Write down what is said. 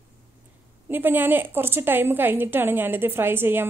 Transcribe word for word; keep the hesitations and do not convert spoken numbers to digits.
ഇനിയിപ്പോൾ ഞാൻ കുറച്ച് ടൈം കഴിഞ്ഞിട്ടാണ് ഞാനിത് ഫ്രൈ ചെയ്യാൻ.